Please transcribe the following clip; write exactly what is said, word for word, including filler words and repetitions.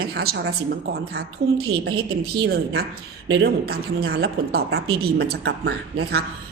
นะคะ ชาวราศีมังกรคะทุ่มเทไปให้เต็มที่เลยนะ ในเรื่องของการทำงานและผลตอบรับดีๆ มันจะกลับมานะคะ